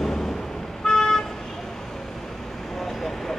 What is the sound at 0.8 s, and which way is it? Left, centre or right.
Vehicle, centre.